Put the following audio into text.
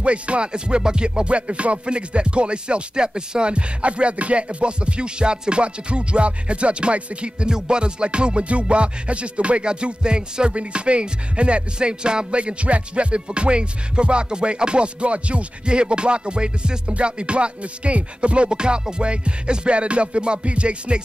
Waistline is where I get my weapon from. For niggas that call themselves stepping, son. I grab the gat and bust a few shots and watch a crew drop and touch mics and keep the new butters like glue and doo-wop. That's just the way I do things, serving these fiends. And at the same time, legging tracks, repping for Queens. For Rockaway, I bust guard juice. You hear a block away. The system got me plotting the scheme. The blow a cop away. It's bad enough in my PJ Snakes.